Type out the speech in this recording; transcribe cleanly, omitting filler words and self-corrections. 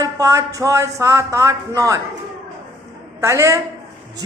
5, 6, 7, 8, 9। তাহলে।